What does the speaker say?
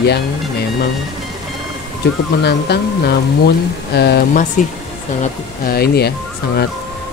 Yang memang cukup menantang, namun masih sangat ini ya, sangat.